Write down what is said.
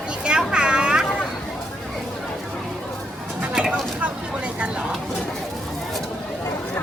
กี่แก้วคะ อะไรเข้าคิวอะไรกันเหรอ?